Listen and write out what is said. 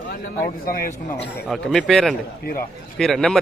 Out తన వేసుకున్నాం అంతే. ఓకే, మీ పేరండి? పీరా. పీరా. నెంబర్.